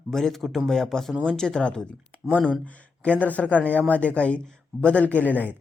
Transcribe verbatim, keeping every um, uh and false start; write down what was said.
बरेच कुटुंब यापासून वंचित राहत होती. म्हणून केंद्र सरकारने यामध्ये काही बदल केलेले आहेत.